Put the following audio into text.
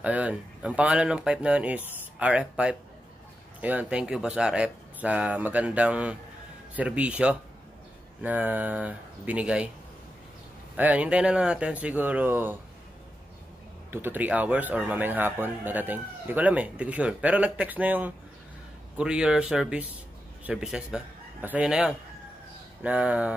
Ayun, ang pangalan ng pipe na yun is RF pipe. Ayun, thank you Boss RF sa magandang serbisyo na binigay. Ayun, hintayin na lang natin siguro 2 to 3 hours or mamayang hapon dadating. Hindi ko alam eh, hindi ko sure. Pero nag-text na yung courier services ba? Basta yun na yun. Na.